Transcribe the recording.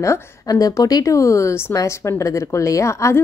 அந்த potato smash பண்ணுறது இருக்கும் இல்லையா, அது.